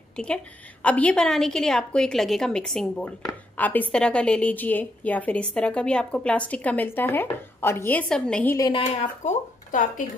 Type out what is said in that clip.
ठीक है, अब ये बनाने के लिए आपको एक लगेगा मिक्सिंग बोल। आप इस तरह का ले लीजिए या फिर इस तरह का भी आपको प्लास्टिक का मिलता है। और ये सब नहीं लेना है आपको तो आपके